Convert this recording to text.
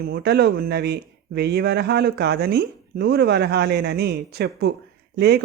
మూటలో ఉన్నవి 1000 వరహాలు కాదని 100 వరహాలేనని చెప్పు. లేకు.